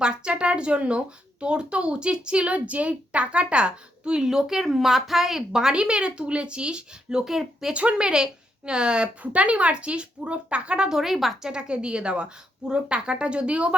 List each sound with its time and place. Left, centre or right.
0.0 s speech: centre
7.7 s speech: right; by 11.3 s centre
11.4 s speech: centre